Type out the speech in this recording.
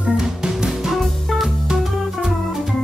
(no speech)